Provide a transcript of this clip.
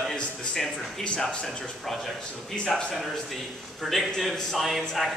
Is the Stanford PSAP Center's project. So the PSAP Center is the Predictive Science